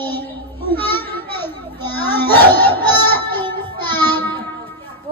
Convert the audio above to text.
Menjadi insan.